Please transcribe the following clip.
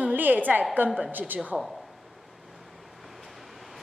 列在根本智之后。